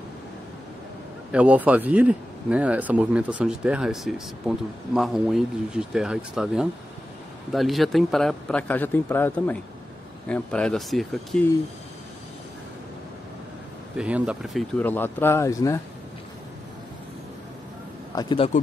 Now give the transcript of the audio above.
É o Alphaville, né? Essa movimentação de terra, esse ponto marrom aí de terra que você está vendo. Dali já tem praia, pra cá já tem praia também. Né? Praia da Cerca aqui. Terreno da prefeitura lá atrás, né? Aqui da